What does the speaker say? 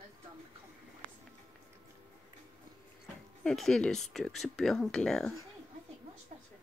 Et lille stykke, så bliver hun glad.